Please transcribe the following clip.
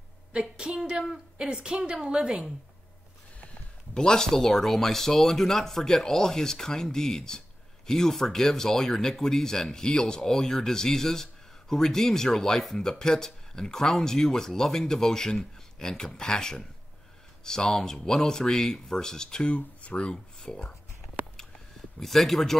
It is kingdom living. Bless the Lord, O my soul, and do not forget all his kind deeds. He who forgives all your iniquities and heals all your diseases, who redeems your life from the pit and crowns you with loving devotion and compassion. Psalms 103, verses 2 through 4. We thank you for joining.